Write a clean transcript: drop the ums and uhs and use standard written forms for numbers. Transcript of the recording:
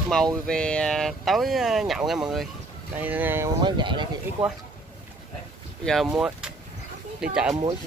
Mồi về tối nhậu nha mọi người. Đây mới gạ này thì ít quá. Bây giờ mua đi chợ mua.